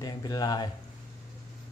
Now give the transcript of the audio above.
แดงเป็นลาย